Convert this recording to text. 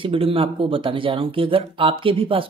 इस वीडियो में आपको बताने जा रहा हूं कि अगर आपके भी पास